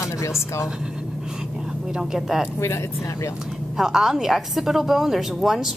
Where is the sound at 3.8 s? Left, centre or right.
Centre.